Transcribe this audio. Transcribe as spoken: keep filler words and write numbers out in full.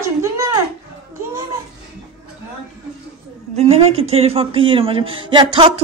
Dinleme. Dinleme. Dinleme ki telif hakkı yerim hacım. Ya tatlı.